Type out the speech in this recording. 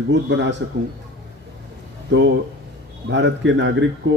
मजबूत बना सकूं, तो भारत के नागरिक को।